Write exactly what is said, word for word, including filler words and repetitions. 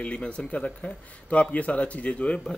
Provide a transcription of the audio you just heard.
Mention कर रखा है। तो आप ये सारा चीज़ें जो है भर।